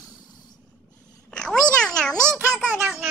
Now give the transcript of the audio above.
We don't know. Me and Coco don't know.